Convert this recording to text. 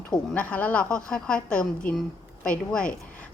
ถุงนะคะ แล้วเราก็ค่อยๆเติมดินไปด้วย